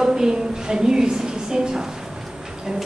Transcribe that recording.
Developing a new city centre. And